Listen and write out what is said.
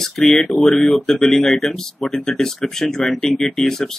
Create overview of the billing items. What is the description? Jointing gate TSF